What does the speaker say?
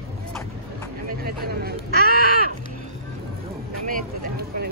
Déjame echarte la mano. ¡Ah! Dame esto, déjame poner.